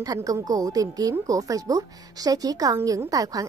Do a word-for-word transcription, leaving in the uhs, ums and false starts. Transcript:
Thành công cụ tìm kiếm của Facebook sẽ chỉ còn những tài khoản.